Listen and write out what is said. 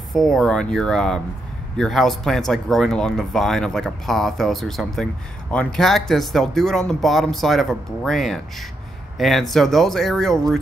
Before on your house plants, like growing along the vine of like a pothos or something. On cactus, they'll do it on the bottom side of a branch. And so those aerial roots